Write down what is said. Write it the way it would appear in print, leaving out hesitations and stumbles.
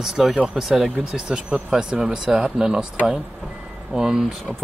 Das ist, glaube ich, auch bisher der günstigste Spritpreis, den wir bisher hatten in Australien. Und obwohl